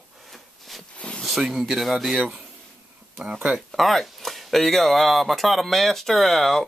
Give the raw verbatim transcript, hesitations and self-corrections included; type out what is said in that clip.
So you can get an idea. Okay, all right, there you go. Um, I try to master out.